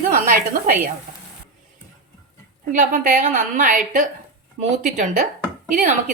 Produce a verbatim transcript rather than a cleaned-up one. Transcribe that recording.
ഇത് നന്നായിട്ടൊന്ന് ഫ്രൈ ആവട്ടെ. അപ്പം തേങ്ങ നന്നായിട്ട് മൂത്തിട്ടുണ്ട്. ഇനി നമുക്ക്.